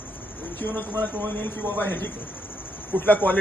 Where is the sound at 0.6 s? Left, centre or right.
Left.